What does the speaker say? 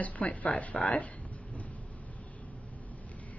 Is 0.55.